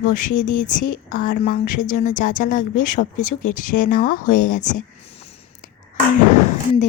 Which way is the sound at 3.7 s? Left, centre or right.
Left.